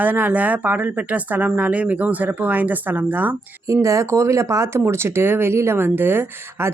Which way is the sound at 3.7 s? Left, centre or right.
Right.